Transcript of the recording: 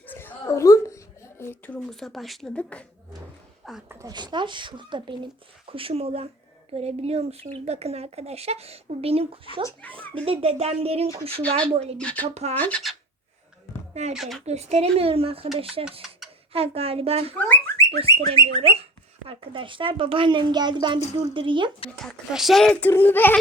Olun. Turumuza başladık. Arkadaşlar, şurada benim kuşum olan görebiliyor musunuz? Bakın arkadaşlar, bu benim kuşum. Bir de dedemlerin kuşu var, böyle bir papağan. Nerede? Gösteremiyorum arkadaşlar. Ha, galiba gösteremiyorum. Arkadaşlar, babaannem geldi, ben bir durdurayım. Evet arkadaşlar, turunu beğendim.